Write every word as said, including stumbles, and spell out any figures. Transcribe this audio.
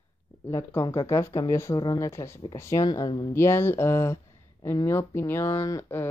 La CONCACAF cambió su ronda de clasificación al Mundial. Uh, en mi opinión, uh,